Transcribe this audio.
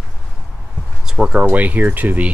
Let's work our way here to the